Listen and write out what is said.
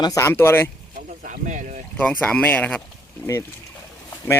นะสามตัวเลย ของทั้งสามแม่เลย ทองสามแม่นะครับมี แม่